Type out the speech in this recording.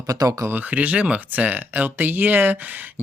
Потокових режимах, це LTE,